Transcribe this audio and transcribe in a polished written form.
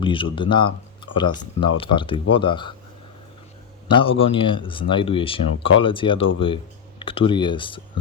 Pobliżu dna oraz na otwartych wodach. Na ogonie znajduje się kolec jadowy, który jest